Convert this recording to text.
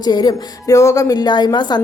ചേരും. രോഗമില്ലായ്മ,